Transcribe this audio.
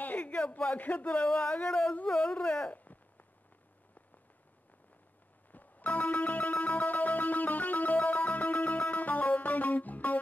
இங்க பக்கத்துல வாங்கடா சொல்றேன்.